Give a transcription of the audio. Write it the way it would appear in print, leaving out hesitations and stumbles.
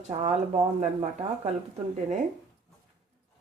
చాలా బాగుందన్నమాట కలుపుతుంటేనే.